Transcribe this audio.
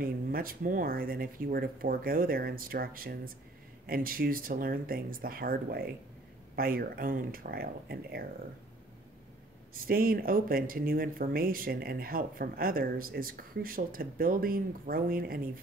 Much more than if you were to forego their instructions and choose to learn things the hard way by your own trial and error. Staying open to new information and help from others is crucial to building, growing, and